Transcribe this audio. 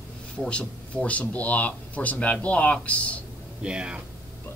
Force some bad blocks. Yeah. But.